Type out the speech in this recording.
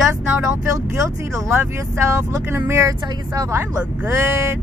Just know, don't feel guilty to love yourself. Look in the mirror, tell yourself, I look good.